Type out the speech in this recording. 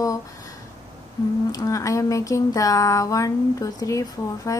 I am making the 1 2 3 4 5.